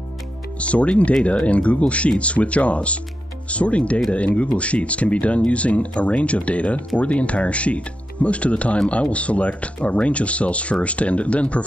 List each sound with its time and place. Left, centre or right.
0.6 s speech: left